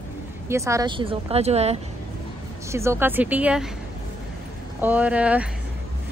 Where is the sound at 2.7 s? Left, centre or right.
Centre.